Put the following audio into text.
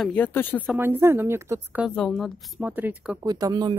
Я точно сама не знаю, но мне кто-то сказал, надо посмотреть, какой там номер.